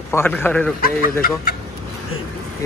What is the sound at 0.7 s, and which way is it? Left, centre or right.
Speech, left.